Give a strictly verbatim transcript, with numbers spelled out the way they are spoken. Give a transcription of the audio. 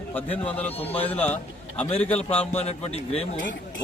పద్దెనిమిది వందల తొంభై ఐదులో అమెరికాలో ప్రారంభమైనటువంటి గేము.